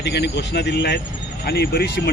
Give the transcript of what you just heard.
ठिकाणी घोषणा दिलेल्या आहेत आणि बरीचशी.